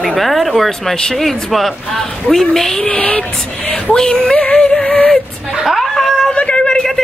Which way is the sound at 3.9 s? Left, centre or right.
Centre.